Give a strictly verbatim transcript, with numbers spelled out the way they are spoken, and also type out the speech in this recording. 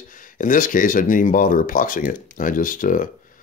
In this case, I didn't even bother epoxying it. I just uh,